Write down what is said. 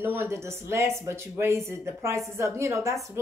Knowing that it's less, but you raise it, the prices up. You know, that's